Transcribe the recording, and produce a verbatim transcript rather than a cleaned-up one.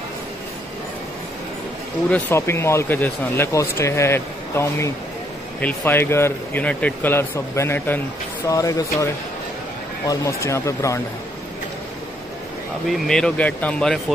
पूरे shopping mall के जैसा। लेकोस्टे है, Tommy Hilfiger, United Colours of Benetton, सारे के सारे ऑलमोस्ट यहाँ पे ब्रांड है। अभी मेरो गेट नंबर है।